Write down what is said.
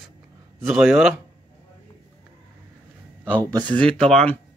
صغيرة اهو، بس زيت طبعا.